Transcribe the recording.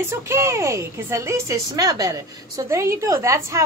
It's okay, because at least it smell better. So there you go. That's how.